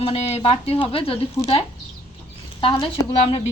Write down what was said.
মানে বাড়তি হবে যদি ফুটায়, তাহলে সেগুলো আমরা।